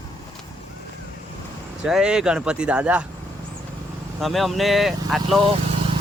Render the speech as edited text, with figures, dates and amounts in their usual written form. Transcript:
જય ગણપતિ દાદા, તમે અમને આટલો.